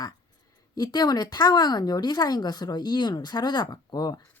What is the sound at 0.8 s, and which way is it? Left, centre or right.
A woman's voice, left.